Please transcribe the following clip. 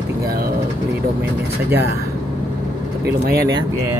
Tinggal beli domainnya saja. Tapi lumayan ya biaya.